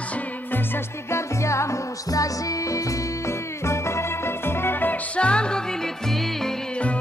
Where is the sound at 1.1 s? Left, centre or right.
Left.